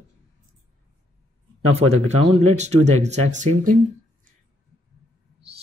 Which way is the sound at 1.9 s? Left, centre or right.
Right.